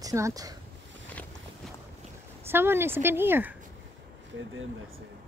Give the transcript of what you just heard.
It's not. Someone has been here. Dead end, I said.